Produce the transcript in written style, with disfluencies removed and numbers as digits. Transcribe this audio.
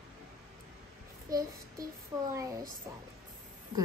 54 cents.